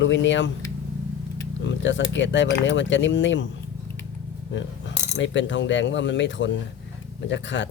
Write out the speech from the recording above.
ลูมิเนียม มันจะสังเกตได้ว่าเนื้อมันจะนิ่มๆ ไม่เป็นทองแดงว่ามันไม่ทน มันจะขาด